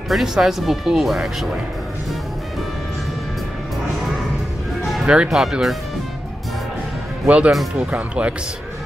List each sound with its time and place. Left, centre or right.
0.1 s speech: centre
5.0 s speech: centre
7.2 s speech: right